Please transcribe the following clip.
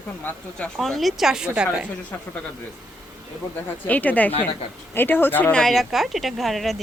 এখন মাত্র 400। Only 400 টাকায়। 650-700 টাকা ড্রেস। এরপর দেখাচ্ছি এটা দেখেন, এটা হচ্ছে নায়রা কাট, এটা ঘাড়ারা।